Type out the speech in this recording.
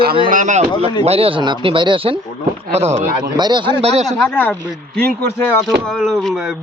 বাইরে আসেন, আপনি বাইরে আসেন, কথা হবে। বাইরে আসেন, বাইরে আসেন। থাক না, ড্রিঙ্ক করছে অথবা হলো।